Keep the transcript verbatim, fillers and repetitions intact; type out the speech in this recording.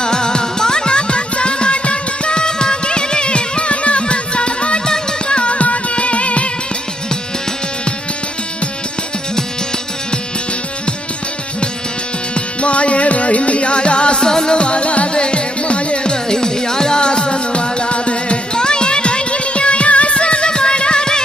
માના પંચાળમાં ડંકા વાગે રે, માના પંચાળમાં ડંકા વાગે. માએ રહીમિયા આસન વાળા રે, માએ રહીમિયા આસન વાળા રે. માએ રહીમિયા આસન વાળા રે.